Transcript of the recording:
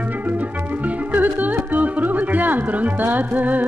Cu tot cu fruntea încruntată.